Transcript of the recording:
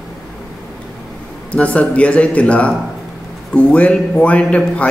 ନା ସାର୍, ଦିଆଯାଇଥିଲା 12.5।